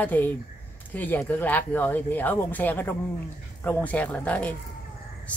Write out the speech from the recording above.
Thì khi về Cực Lạc rồi thì ở Bông Sen, ở trong Bông Sen là tới.